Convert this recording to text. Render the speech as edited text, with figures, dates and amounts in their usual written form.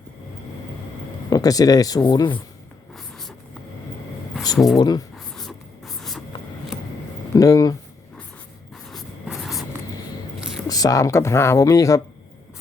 มันก็สิได้ 0 0 1 3 กับ 5 บ่มีครับ